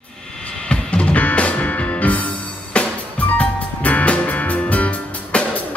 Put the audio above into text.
(no speech)